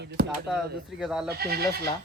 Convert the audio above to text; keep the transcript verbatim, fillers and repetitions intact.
आता दुसरीकडे आलं पिंगलसला.